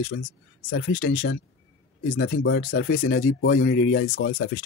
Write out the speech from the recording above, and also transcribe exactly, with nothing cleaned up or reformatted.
Students, surface tension is nothing but surface energy per unit area is called surface.